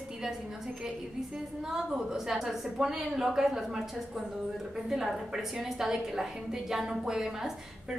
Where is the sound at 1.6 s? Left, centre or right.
Centre.